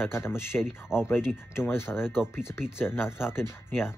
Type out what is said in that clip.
I got the machete already. Doing this, I go pizza, pizza, not talking, yeah.